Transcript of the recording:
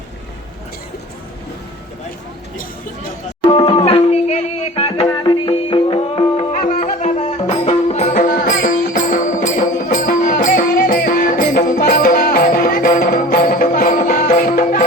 केली एका जनार्दनी. बाबा बाबा.